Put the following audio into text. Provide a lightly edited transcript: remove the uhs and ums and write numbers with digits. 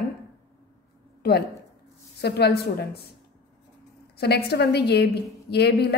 12. So 12 students. So next வந்து ஏபியில்.